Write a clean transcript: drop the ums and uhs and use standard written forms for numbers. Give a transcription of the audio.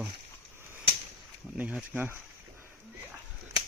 Man·enga chinga.